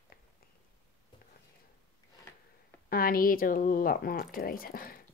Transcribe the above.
I need a lot more activator.